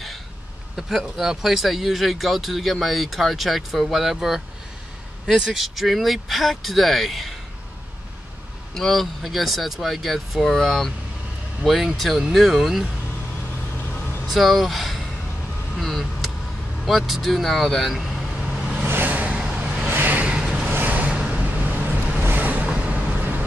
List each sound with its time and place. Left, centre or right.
0.7 s speech: centre
8.7 s speech: centre
14.2 s speech: centre
16.8 s vehicle: centre
18.9 s vehicle: right
19.9 s vehicle: right
21.1 s vehicle: centre
21.6 s vehicle: right